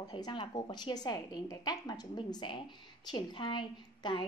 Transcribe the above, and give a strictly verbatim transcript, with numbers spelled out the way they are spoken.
Thấy rằng là cô có chia sẻ đến cái cách mà chúng mình sẽ triển khai cái.